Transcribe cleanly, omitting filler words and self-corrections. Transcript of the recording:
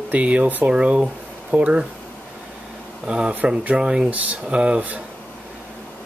The 040 Porter from drawings of